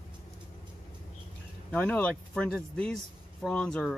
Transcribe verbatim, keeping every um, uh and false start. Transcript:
Now I know, like for instance, these fronds are